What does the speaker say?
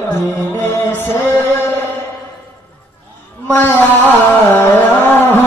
मदीने से मैं आया।